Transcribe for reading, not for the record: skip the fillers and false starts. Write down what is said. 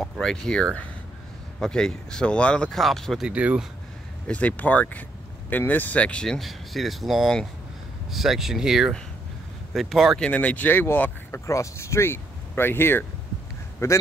Right here. Okay, so a lot of the cops, what they do is they park in this section. See this long section here? They park and then they jaywalk across the street right here. But then